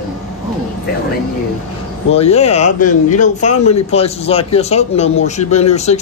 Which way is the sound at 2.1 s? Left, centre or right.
Centre.